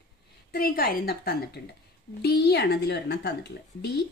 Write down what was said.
ഇത്രയും കാര്യം തന്നിട്ടുണ്ട്. ഡി ആണ് അതിലൊരെണ്ണം തന്നിട്ടുള്ളത്. ഡി.